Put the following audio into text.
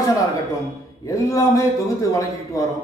இருக்கட்டும், எல்லாமே தொகுத்து வழங்கிட்டு வரோம்.